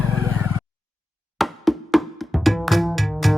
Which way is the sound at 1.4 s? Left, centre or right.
Centre.